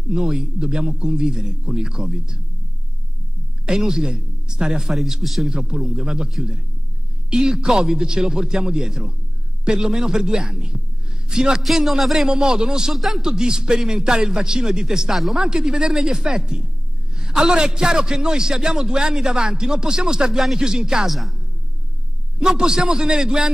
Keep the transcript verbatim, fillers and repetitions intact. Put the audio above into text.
Noi dobbiamo convivere con il Covid. È inutile stare a fare discussioni troppo lunghe, vado a chiudere. Il Covid ce lo portiamo dietro, perlomeno per due anni, fino a che non avremo modo non soltanto di sperimentare il vaccino e di testarlo, ma anche di vederne gli effetti. Allora è chiaro che noi, se abbiamo due anni davanti, non possiamo stare due anni chiusi in casa. Non possiamo tenere due anni